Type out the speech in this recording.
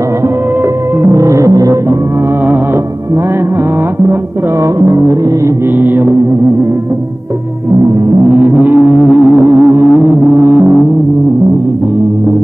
មេត្តាស្នេហាក្រុមត្រងនឹងរៀម។